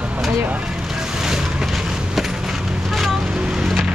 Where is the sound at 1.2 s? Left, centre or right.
Centre.